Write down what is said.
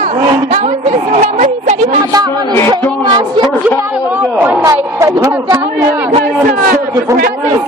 That was his, remember he said he had that one in training last year? He had them all one night, but he kept down because his